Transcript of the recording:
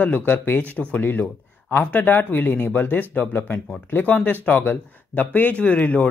The Looker page to fully load. After that, we'll enable this development mode. Click on this toggle. The page will reload.